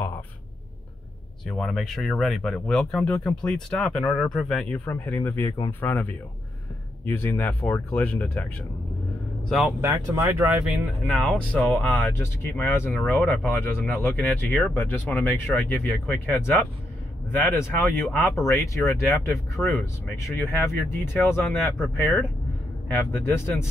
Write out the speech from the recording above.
Off. So you want to make sure you're ready, but it will come to a complete stop in order to prevent you from hitting the vehicle in front of you using that forward collision detection. So back to my driving now. So just to keep my eyes on the road, I apologize I'm not looking at you here, but just want to make sure I give you a quick heads up. That is how you operate your adaptive cruise. Make sure you have your details on that prepared. Have the distance.